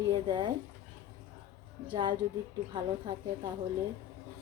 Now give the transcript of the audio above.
দিয়ে দেয়, জাল যদি একটু ভালো থাকে তাহলে।